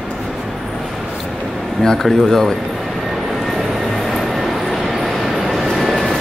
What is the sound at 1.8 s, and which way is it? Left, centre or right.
Speech, centre.